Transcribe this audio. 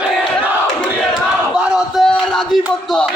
ভারতের আধিপত্য।